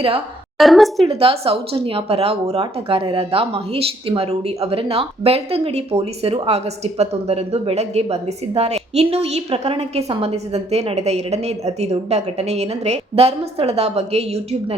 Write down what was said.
ಧರ್ಮಸ್ಥಳದ ಸೌಜನ್ಯ ಪರ ಹೋರಾಟಗಾರರಾದ ಮಹೇಶ್ ತಿಮರೋಡಿ ಅವರನ್ನ ಬೆಳ್ತಂಗಡಿ ಪೊಲೀಸರು ಆಗಸ್ಟ್ 21ರಂದು ಬೆಳಗ್ಗೆ ಬಂಧಿಸಿದ್ದಾರೆ. ಇನ್ನು ಈ ಪ್ರಕರಣಕ್ಕೆ ಸಂಬಂಧಿಸಿದಂತೆ ನಡೆದ ಎರಡನೇ ಅತಿ ದೊಡ್ಡ ಘಟನೆ ಏನಂದ್ರೆ, ಧರ್ಮಸ್ಥಳದ ಬಗ್ಗೆ ಯೂಟ್ಯೂಬ್ನಲ್ಲಿ.